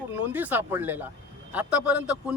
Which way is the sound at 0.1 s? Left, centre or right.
Centre.